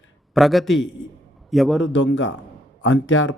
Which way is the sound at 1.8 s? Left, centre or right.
Left.